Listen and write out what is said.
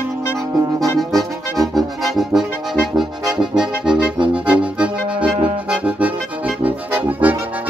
(no speech)